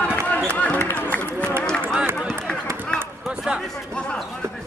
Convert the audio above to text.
Κώστα.